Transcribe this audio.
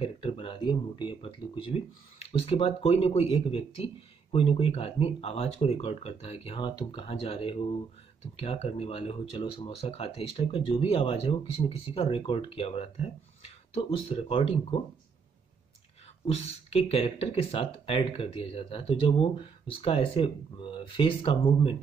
Character बना दिया, मोटू या पतलू कुछ भी। उसके बाद कोई ना कोई एक व्यक्ति, कोई ना कोई एक आदमी आवाज़ को रिकॉर्ड करता है कि हाँ तुम कहाँ जा रहे हो, तुम क्या करने वाले हो, चलो समोसा खाते हैं, इस टाइप का जो भी आवाज़ है वो किसी न किसी का रिकॉर्ड किया हुआ रहता है। तो उस रिकॉर्डिंग को उसके कैरेक्टर के साथ ऐड कर दिया जाता है। तो जब वो उसका ऐसे फेस का मूवमेंट।